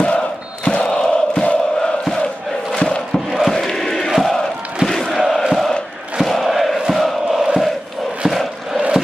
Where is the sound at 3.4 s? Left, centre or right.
Centre.